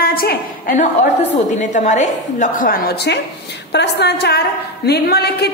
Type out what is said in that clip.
છે એનો અર્થ શોધીને તમારે લખવાનો છે. પ્રશ્ન 4, નિમ્નલિખિત.